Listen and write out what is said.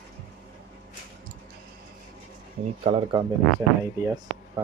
Unique colour combination ideas.